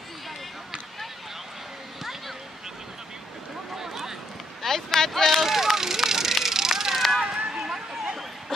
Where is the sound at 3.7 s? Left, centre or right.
Centre.